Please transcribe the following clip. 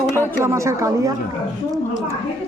কাতলা মাছের কালিয়া।